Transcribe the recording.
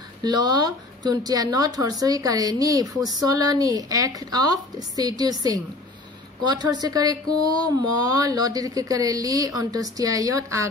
ল দন্তীয়া ন হ্রস্ব ইকারে নি, ফুসলানি, act of seducing. ক হ্রস্ব ইকারে কু, ম ল দীর্ঘ ইকারে লি, অন্তস্তীয়।